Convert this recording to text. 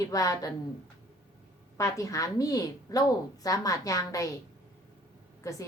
ดว่า อั่น ปาฏิหาริย์มี เลาสามารถย่างได้ ก็สิ